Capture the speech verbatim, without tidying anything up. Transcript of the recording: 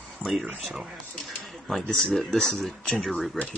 later. So, like this is a, this is a ginger root right here.